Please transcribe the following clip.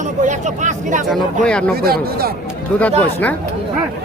95 আর 90 ভাঙতে। দুধাত বয়স না?